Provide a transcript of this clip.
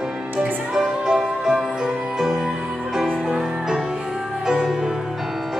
'Cause I don't wanna live without you anymore.